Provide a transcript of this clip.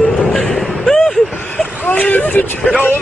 Ya.